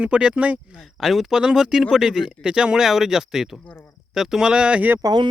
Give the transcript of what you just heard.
पट येत नाही. नाही. आणि उत्पादन भर 3 पट येते. भेटते. त्याच्यामुळे ॲव्हरेज जास्त येतो. बरोबर. तर तुम्हाला हे पाहून.